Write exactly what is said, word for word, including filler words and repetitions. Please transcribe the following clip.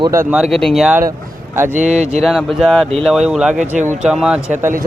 Botad marketing yard. આજે જીરાના બજાર ઢીલા હોય એવું લાગે છે. ઊંચામાં છેતાલીસો.